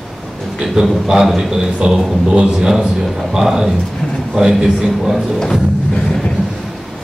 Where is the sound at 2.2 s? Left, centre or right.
Right.